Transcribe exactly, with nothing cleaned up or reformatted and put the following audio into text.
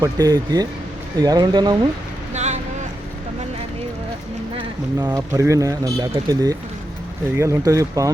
ಪಟ್ಟಿ ಐತಿ. ಈಗ ಯಾರು ಹೊಂಟೇವ್ ನಾವು? ನಾನು, ತಮನ್ನ, ನೀವು, ಮುನ್ನ. ಮುನ್ನ, ಪರ್ವೀನ್, ನಮ್ಮ ಲ್ಯಾಕತ್ತಲ್ಲಿ. ಈಗ ಎಲ್ಲಿ ಹೊಂಟೇವಿಪ್ಪ?